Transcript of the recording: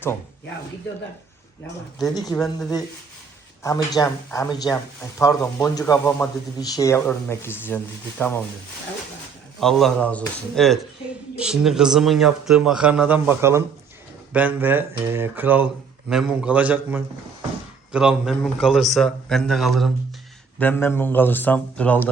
Tom. Ya git o da yalan. Dedi ki ben dedi amcam, ay pardon, Boncuk ablama dedi bir şey örmek istiyorum dedi. Tamam dedi. Allah razı olsun. Evet. Şimdi kızımın yaptığı makarnadan bakalım. Ben ve kral memnun kalacak mı? Kral memnun kalırsa ben de kalırım. Ben memnun kalırsam kral da.